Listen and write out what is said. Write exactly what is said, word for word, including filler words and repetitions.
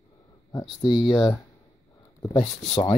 That's the, uh, the best side.